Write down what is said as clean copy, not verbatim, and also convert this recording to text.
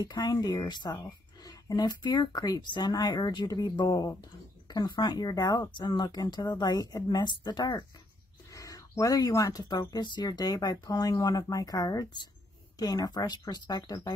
Be kind to yourself. And if fear creeps in, I urge you to be bold. Confront your doubts and look into the light amidst the dark. Whether you want to focus your day by pulling one of my cards, gain a fresh perspective by